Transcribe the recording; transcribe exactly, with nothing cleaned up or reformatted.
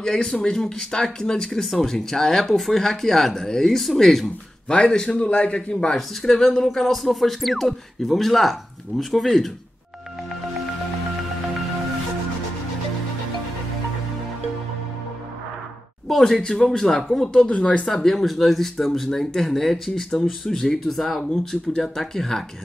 E é isso mesmo que está aqui na descrição, gente. A Apple foi hackeada, é isso mesmo. Vai deixando o like aqui embaixo, se inscrevendo no canal se não for inscrito e vamos lá, vamos com o vídeo. Bom, gente, vamos lá. Como todos nós sabemos, nós estamos na internet e estamos sujeitos a algum tipo de ataque hacker.